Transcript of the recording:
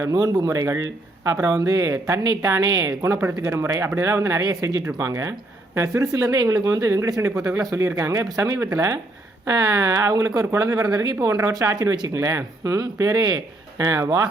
நோன்பு முறைகள், அப்புறம் வந்து தன்னைத்தானே குணப்படுத்துகிற முறை, அப்படிலாம் வந்து நிறைய செஞ்சிட்ருப்பாங்க. சிறுசுலேருந்தே எங்களுக்கு வந்து வெங்கடேசனுடைய புத்தகத்தில் சொல்லியிருக்காங்க. இப்போ சமீபத்தில் அவங்களுக்கு ஒரு குழந்தை பிறந்திருக்கு. இப்போ 1.5 வருஷம் ஆச்சுன்னு வச்சுக்கோங்களேன். பேர்.